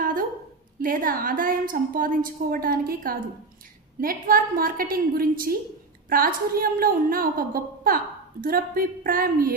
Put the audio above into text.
కాదు, లేదా ఆదాయం సంపాదించుకోవటానికి కాదు. నెట్వర్క్ మార్కెటింగ్ గురించి ప్రాచుర్యంలో ఉన్న ఒక గొప్ప దురభిప్రాయం.